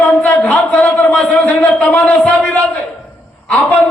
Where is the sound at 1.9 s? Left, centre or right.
Left.